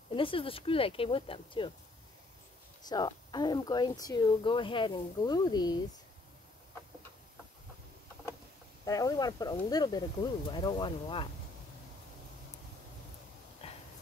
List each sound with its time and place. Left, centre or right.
0.1 s speech: left
2.9 s speech: centre
8.8 s speech: centre
13.6 s a sound: left